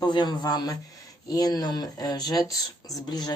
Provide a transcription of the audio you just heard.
Powiem wam jedną rzecz. Zbliżę.